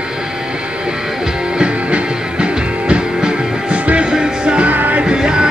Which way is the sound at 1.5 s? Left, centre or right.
Right.